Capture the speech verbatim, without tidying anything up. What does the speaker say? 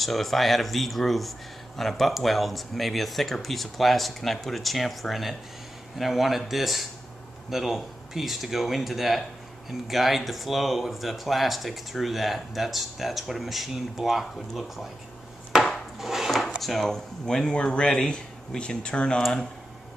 So if I had a V-groove on a butt weld, maybe a thicker piece of plastic, and I put a chamfer in it, and I wanted this little piece to go into that and guide the flow of the plastic through that, that's, that's what a machined block would look like. So when we're ready, we can turn on.